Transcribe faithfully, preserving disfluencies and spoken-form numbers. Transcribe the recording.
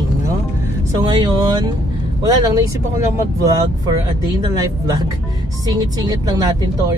No? So ngayon, wala lang, naisip ako lang mag-vlog for a day in the life vlog. Singit-singit lang natin to or